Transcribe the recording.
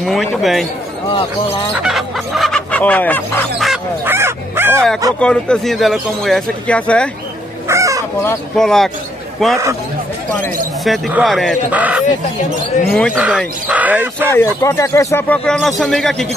Muito bem. Ó, polaco. Olha. Olha a cocorutazinha dela como é. Essa aqui que raça é? Polaco. Polaco. Quanto? 140. 140. Muito bem. É isso aí. Qualquer coisa é só procurar nosso amigo aqui. Que